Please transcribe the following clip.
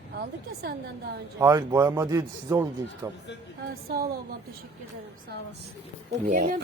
Aldık ya senden daha önce. Hayır, boyama değil, size uygun kitap. Ha, sağ ol ablam, teşekkür ederim. Sağ olasın. Okuyamıyorum.